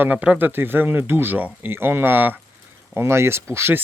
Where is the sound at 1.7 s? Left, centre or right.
Right.